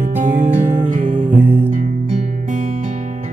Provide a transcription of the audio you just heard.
You in.